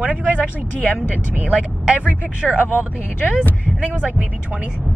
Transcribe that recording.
One of you guys actually DM'd it to me, like every picture of all the pages. I think it was like maybe 20.